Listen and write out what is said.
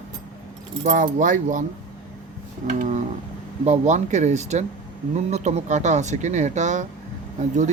বা Y1 বা 1K resistant ন্যূনতম কাটা আছে কিনা, এটা যদি।